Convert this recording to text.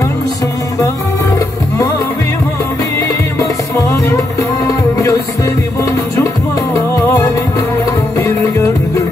Karşımda mavi mavi masmavi, gözleri boncuk mavi, bir gördüm.